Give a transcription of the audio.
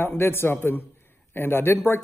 Out and did something, and I didn't break